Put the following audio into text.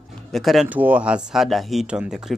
The current war has had a hit on the crypto.